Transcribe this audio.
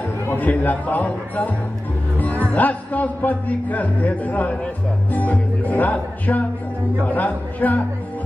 O che la falta, las dos paticas detrás. Cucaracha, cucaracha.